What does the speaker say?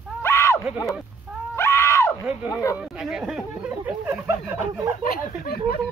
Aduh. Aduh, kaget.